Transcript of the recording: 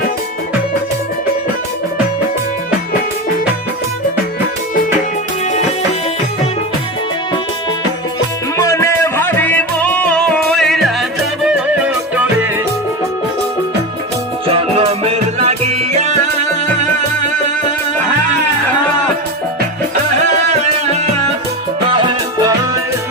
মনে ভাবি বইরা যাব তরে জনমের লাগিয়া।